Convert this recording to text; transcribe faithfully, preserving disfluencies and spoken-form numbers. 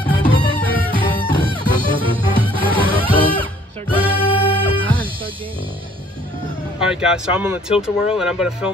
Start dancing. Start dancing. All right, guys, so I'm on the Tilt-A-Whirl, and I'm gonna film.